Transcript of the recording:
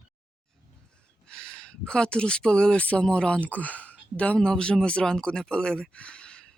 Хату розпалили з самого ранку. Давно вже ми зранку не палили.